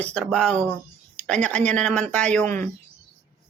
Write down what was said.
Trabaho. Kanya-kanya na naman tayong.